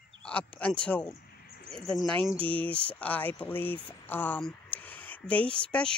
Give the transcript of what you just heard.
Up until the 90s, I believe, they